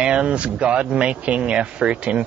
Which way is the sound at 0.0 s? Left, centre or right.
Centre.